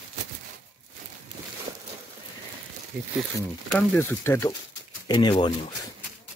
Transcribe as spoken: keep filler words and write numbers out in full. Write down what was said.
Este es un cambio de sustrato en Evonimus.